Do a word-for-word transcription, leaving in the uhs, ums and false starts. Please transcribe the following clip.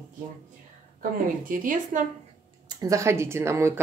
Кому интересно, заходите на мой канал.